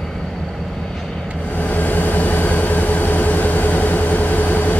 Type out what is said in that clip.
(no speech)